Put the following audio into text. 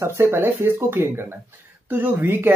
सबसे पहले फेस को क्लीन करना है। तो जो वीक।